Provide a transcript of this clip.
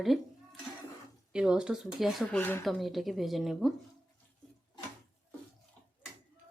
এই রসটা শুকিয়ে আসা পর্যন্ত আমি এটাকে ভেজে নেব।